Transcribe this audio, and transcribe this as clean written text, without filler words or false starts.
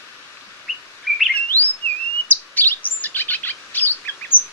(no speech)